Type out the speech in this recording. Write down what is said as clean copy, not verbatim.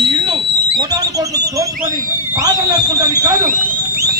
ఇల్లు కోటాను కోట్లు దోచుకొని పాటలు వేసుకుంటానికి కాదు.